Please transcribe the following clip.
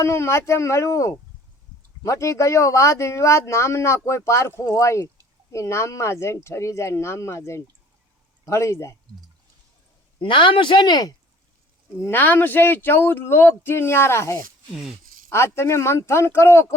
નું માધ્યમ મળ્યું, મટી ગયો વાદ વિવાદ. નામના કોઈ પારખું હોય એ નામમાં જઈને ઠરી જાય, નામમાં જઈને ભળી જાય. નામ છે ને, નામ છે એ 14 લોકથી ન્યારા હે. આ તમે મંથન કરો.